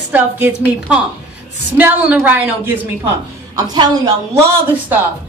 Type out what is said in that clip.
Stuff gets me pumped. Smelling the Rhino gets me pumped. I'm telling you, I love this stuff.